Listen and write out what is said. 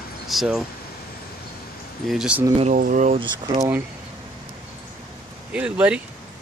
So, yeah, just in the middle of the road, just crawling. Hey, little buddy.